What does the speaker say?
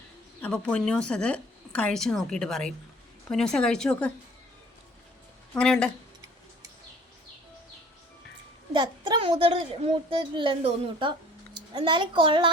അപ്പോൾ പൊന്നൂസ് അത് കഴിച്ചു നോക്കിയിട്ട് പറയും. പൊന്നൂസ കഴിച്ചു നോക്ക്, അങ്ങനെയുണ്ട്. ഇതത്ര മൂത്തിട്ടില്ലെന്ന് തോന്നുന്നു കേട്ടോ. എന്നാലും കൊള്ളാം.